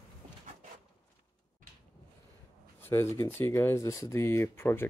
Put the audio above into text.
So as you can see guys, this is the project.